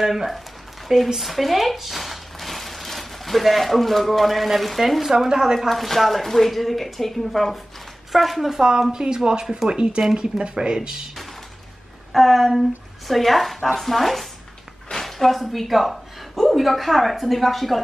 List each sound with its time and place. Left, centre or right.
0.0 s speech: centre
5.7 s speech: centre
12.1 s speech: centre